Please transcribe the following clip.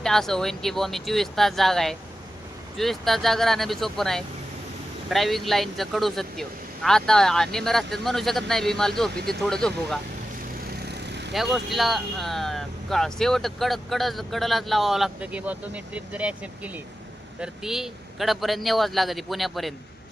असं होईन की बुवा मी 24 तास जागा आहे. 24 तास जागा राहणं बी सोपं नाही. ड्रायव्हिंग लाईनचं कडू सत्य. आता निम्या रस्त्यात म्हणू शकत नाही बी मला झोप येते, थोडं झोपू का. त्या गोष्टीला शेवट कडलाच लावावं लागतं की बुवा तुम्ही ट्रिप जर ॲक्सेप्ट केली तर ती कडपर्यंत न्यावंच लागते पुण्यापर्यंत.